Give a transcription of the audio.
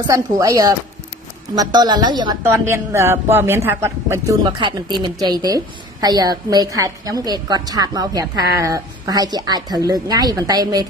សិនព្រោះអីមកទល់ឥឡូវយើងអត់ទាន់មានព័ត៌មានថាគាត់បញ្ជូនមកខេត្តបន្ទាយមានជ័យទេហើយមេខេត្តខ្ញុំគេគាត់ឆាតមកប្រាប់ថាប្រហែលជាអាចត្រូវលើកថ្ងៃប៉ុន្តែមេ។